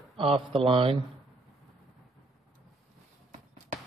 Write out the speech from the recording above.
Off the line.